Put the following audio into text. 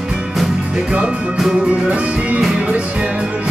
Et comme coule la cire des cierges.